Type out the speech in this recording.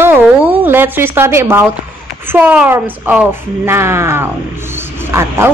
So, let's we study about forms of nouns atau